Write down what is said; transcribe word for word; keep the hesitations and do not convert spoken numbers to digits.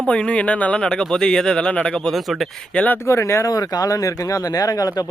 இன்னும் என்னென்னலாம் நடக்க போகுது, எது எதெல்லாம் நடக்க போகுதுன்னு சொல்லிட்டு எல்லாத்துக்கும் ஒரு நேரம் ஒரு காலம்னு இருக்குங்க. அந்த நேரம் காலத்தை.